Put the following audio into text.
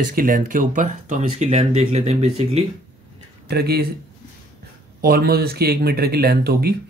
इसकी लेंथ के ऊपर, तो हम इसकी लेंथ देख लेते हैं। बेसिकली मीटर की ऑलमोस्ट इसकी 1 मीटर की लेंथ होगी।